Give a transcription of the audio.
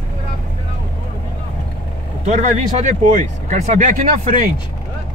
O touro vai vir só depois. Eu quero saber aqui na frente.